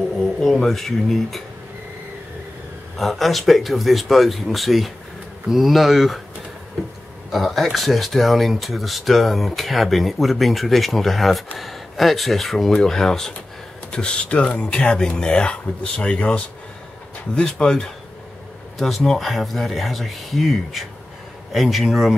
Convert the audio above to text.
Or almost unique aspect of this boat. You can see no access down into the stern cabin. It would have been traditional to have access from wheelhouse to stern cabin there with the Sagars. This boat does not have that. It has a huge engine room.